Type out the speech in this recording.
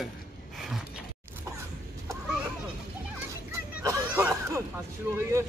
खांसी शुरू हो गई है।